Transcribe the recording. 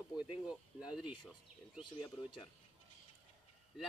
Porque tengo ladrillos, entonces voy a aprovechar.